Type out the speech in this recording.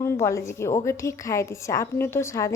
বলে যে কি ওকে ঠিক খাইয়ে দিচ্ছে, আপনি তো সারাদিন।